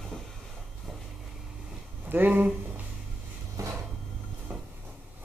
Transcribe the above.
Then